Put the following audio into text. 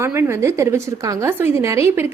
Government வந்து தெரிவிச்சிருக்காங்க. So இது நிறைய பேருக்கு.